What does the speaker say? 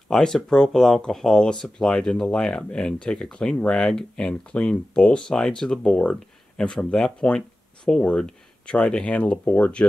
Isopropyl alcohol is supplied in the lab, and take a clean rag and clean both sides of the board, and from that point forward, try to handle the board just